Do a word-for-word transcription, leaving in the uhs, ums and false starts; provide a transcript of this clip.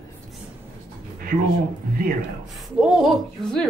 Floor zero. Floor zero.